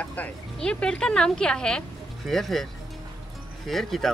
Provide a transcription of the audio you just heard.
ये पेड़ का नाम क्या है? ফের, ফের, ফের কিতা?